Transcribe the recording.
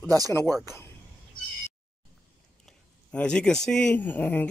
That's gonna work. As you can see,